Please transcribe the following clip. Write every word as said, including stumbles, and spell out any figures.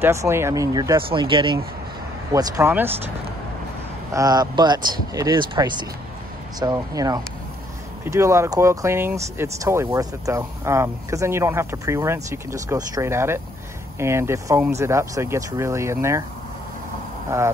Definitely, I mean, you're definitely getting what's promised, uh, but it is pricey. So, you know, if you do a lot of coil cleanings, it's totally worth it though, um, 'cause then you don't have to pre-rinse. You can just go straight at it, and it foams it up so it gets really in there. Uh,